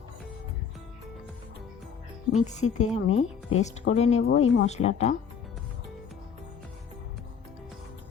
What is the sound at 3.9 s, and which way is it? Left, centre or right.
A woman's voice, left.